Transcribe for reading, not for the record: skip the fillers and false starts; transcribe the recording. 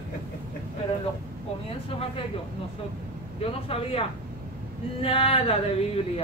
Pero en los comienzos aquellos, yo no sabía nada de Biblia.